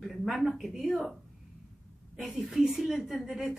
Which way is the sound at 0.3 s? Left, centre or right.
Centre.